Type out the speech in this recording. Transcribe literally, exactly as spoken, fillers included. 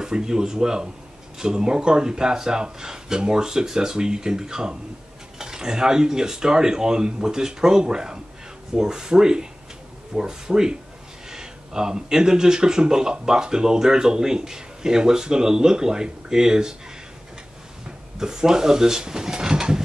For you as well. So the more cards you pass out, the more successful you can become. And how you can get started on with this program for free, for free. Um, in the description box below, there's a link. And what it's gonna look like is the front of this.